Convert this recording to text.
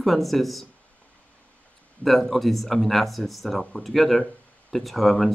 Sequences of these amino acids that are put together determine